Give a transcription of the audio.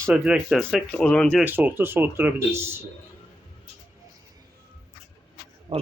Direkt dersek o zaman direkt soğukta soğutturabiliriz.